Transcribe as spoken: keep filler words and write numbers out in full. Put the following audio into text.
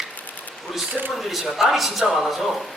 우리 스태프분들이 제가 땀이 진짜 많아서.